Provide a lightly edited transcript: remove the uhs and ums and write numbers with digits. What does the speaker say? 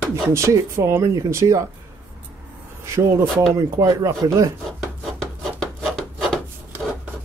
You can see it forming, you can see that shoulder forming quite rapidly.